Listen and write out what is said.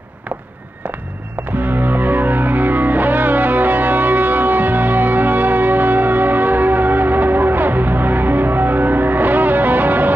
(no speech)